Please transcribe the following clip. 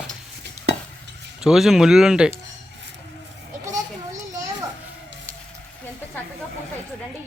చూసి ముళ్ళు ఉంటాయి. ఇక్కడ ముళ్ళు లేవు. ఎంత చక్కగా పూసాయి చూడండి.